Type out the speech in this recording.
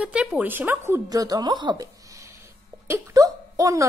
ক্ষেত্রে পরিসীমা ক্ষুদ্রতম হবে, একটু অন্য।